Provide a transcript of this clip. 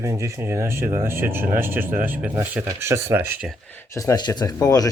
9, 10, 11, 12, 13, 14, 15, tak, 16. 16 cech. Położę.